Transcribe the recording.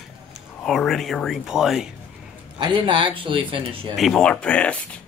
Already a replay. I didn't actually finish yet. People are pissed.